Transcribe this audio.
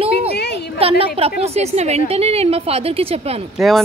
తను నాకు ప్రపోజ్ చేసిన వెంటనే నేను మా ఫాదర్కి చెప్పాను.